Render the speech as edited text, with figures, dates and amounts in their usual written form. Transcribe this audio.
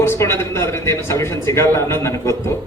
ತೋರಿಸ್ಕೊಳ್ಳೋದ್ರಿಂದ ಅದರಿಂದ ಏನು ಸೊಲ್ಯೂಷನ್ ಸಿಗಲ್ಲ ಅನ್ನೋದು ನನಗೆ ಗೊತ್ತು.